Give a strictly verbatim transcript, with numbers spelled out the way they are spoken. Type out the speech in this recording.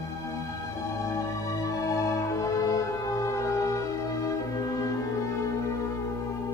(no speech)